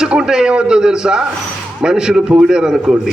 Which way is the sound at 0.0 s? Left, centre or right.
Centre.